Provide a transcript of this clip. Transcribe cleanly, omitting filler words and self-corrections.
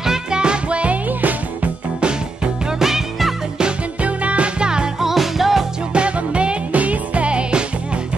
Act that way. There ain't nothing you can do now, darling. Oh no, to ever make me stay.